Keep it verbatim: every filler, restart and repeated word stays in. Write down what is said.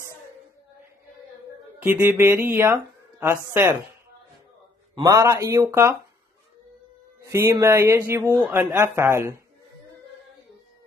Que debería hacer؟ ما رأيك فيما يجب أن أفعل؟